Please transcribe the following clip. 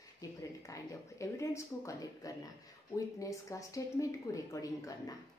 Different kind of evidence को collect करना, witness का स्टेटमेंट को रिकॉर्डिंग करना।